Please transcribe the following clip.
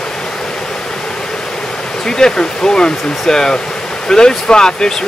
Two different forms, and so for those fly fishermen